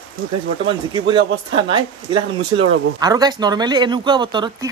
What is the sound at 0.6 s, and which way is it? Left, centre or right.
Speech, centre.